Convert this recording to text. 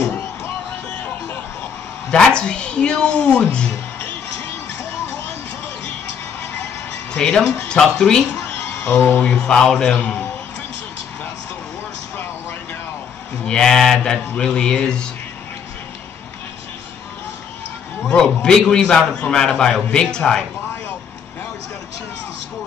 That's huge. Tatum, tough three. Oh, you fouled him. That's the worst foul right now. Yeah, that really is. Bro, big rebound from Adebayo. Big time. Now he's got a chance to score.